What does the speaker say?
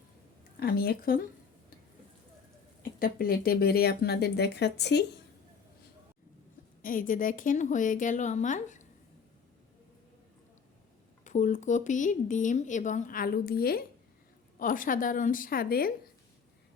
আমি এখন একটা প্লেটে বেড়ে আপনাদের দেখাচ্ছি। এই যে দেখেন, হয়ে গেল আমার ফুলকপি, ডিম এবং আলু দিয়ে অসাধারণ স্বাদের।